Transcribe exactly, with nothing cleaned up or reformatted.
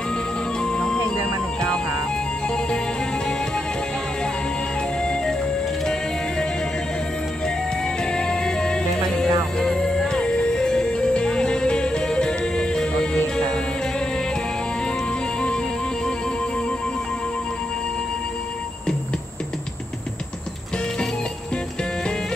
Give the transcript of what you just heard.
น้องเพลงเดินมาหนึ่งก้าวครับ เดินมาหนึ่งก้าว โอเคครับ